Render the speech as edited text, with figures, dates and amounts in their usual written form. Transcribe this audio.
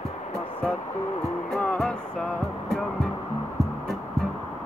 Masatu masatkamu.